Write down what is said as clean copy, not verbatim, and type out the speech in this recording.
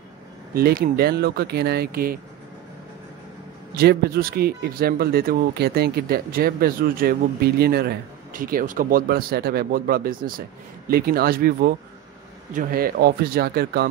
लेकिन Dan lock का कहना है कि जेफ बेजोस की एग्जांपल देते हुए वो कहते हैं कि जेफ बेजोस जो है वो बिलियनर है, ठीक है, उसका बहुत बड़ा सेटअप है, बहुत बड़ा बिजनेस है, लेकिन आज भी वो जो है ऑफिस जाकर काम।